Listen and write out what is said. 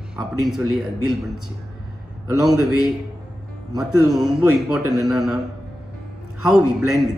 அப்படின்னு சொல்லி அது டீல் பண்ணுச்சு. அலாங் the வே மற்றது ரொம்ப இம்பார்ட்டன்ட் என்னன்னா, how we blend with.